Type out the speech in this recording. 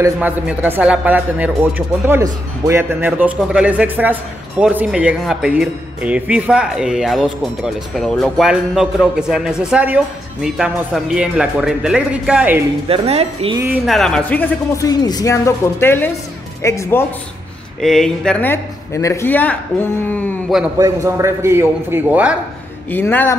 Más de mi otra sala para tener 8 controles. Voy a tener 2 controles extras por si me llegan a pedir FIFA a 2 controles, pero lo cual no creo que sea necesario. Necesitamos también la corriente eléctrica, el internet y nada más. Fíjense cómo estoy iniciando con teles, Xbox, internet, energía, bueno, pueden usar un refri o un frigobar y nada.